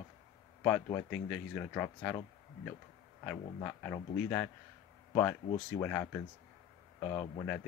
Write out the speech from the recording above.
But do I think that he's going to drop the title? Nope. I will not. I don't believe that. But we'll see what happens when that